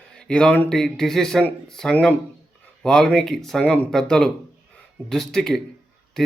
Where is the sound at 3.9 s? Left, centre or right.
Centre.